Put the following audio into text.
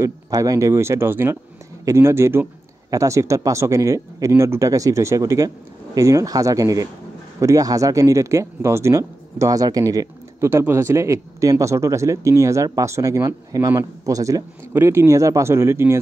Viva interview হৈছে 10 দিনত। এদিনত যিহেতু এটা শ্বিফ্টত 500 কেণ্ডিডেট, এদিনত দুটাকৈ শ্বিফ্ট হৈছে, গতিকে এদিনত 1000 কেণ্ডিডেট। গতিকে 1000 কেণ্ডিডেটকৈ 10 দিনত 10,000 candidate. Total post আছিলে 10 পাছৰটোত আছিলে 3500 নে কিমান, সিমানমান পষ্ট আছিলে। গতিকে 3500 ধৰিলে তিনি।